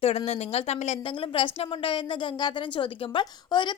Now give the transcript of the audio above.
തുടർന്ന് നിങ്ങൾ തമ്മിൽ എന്തെങ്കിലും പ്രശ്നമുണ്ടോ എന്ന് ഗംഗാധരൻ ചോദിക്കുമ്പോൾ ഒരു